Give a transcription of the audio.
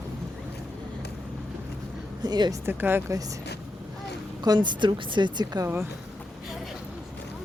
І ось така якась конструкція цікава.